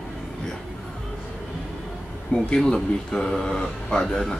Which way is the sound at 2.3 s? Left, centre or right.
Left.